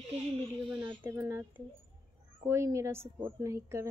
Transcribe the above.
Video बनाते बनाते कोई मेरा सपोर्ट नहीं कर रहा।